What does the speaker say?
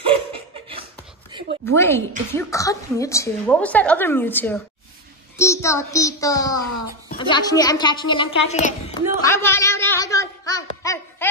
Wait, if you cut Mewtwo, what was that other Mewtwo? Tito, Tito. I'm catching it, I'm catching it, I'm catching it. No.